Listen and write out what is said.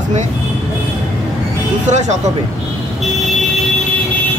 में दूसरा शॉकअप है।